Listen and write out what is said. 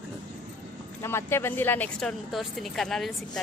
ನಮ್ಮ ಅತ್ತೆ ಬಂದಿಲ್ಲ, ನೆಕ್ಸ್ಟ್ ಅವ್ರನ್ನ ತೋರಿಸ್ತೀನಿ, ಕರ್ನಾಟಕ ಸಿಗ್ತಾರೆ.